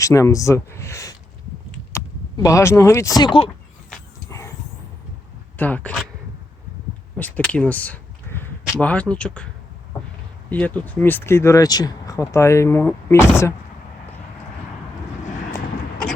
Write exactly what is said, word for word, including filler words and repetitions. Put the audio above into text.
Почнемо з багажного відсіку. Так, ось такий у нас багажничок є тут місткий, до речі, хватає йому місця.